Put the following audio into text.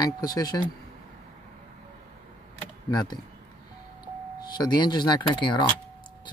Crank position, nothing. So the engine's not cranking at all.